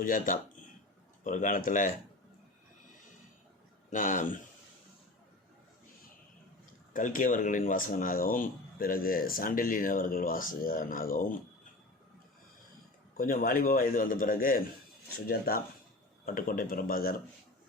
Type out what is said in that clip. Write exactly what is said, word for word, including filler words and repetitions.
சுஜாதா ஒரு காலத்தில் நான் கல்கி அவர்களின் வாசகனாகவும், பிறகு சாண்டில்யன் அவர்கள் வாசகனாகவும், கொஞ்சம் வாலிப வயது வந்த பிறகு சுஜாதா, பட்டுக்கோட்டை பிரபாகர்.